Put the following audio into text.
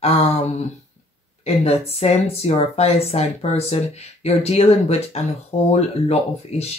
In that sense, you're a fire sign person. You're dealing with a whole lot of issues.